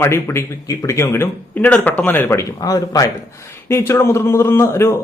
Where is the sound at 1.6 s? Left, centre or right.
Centre.